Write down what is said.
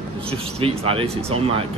There's just streets like this. It's on like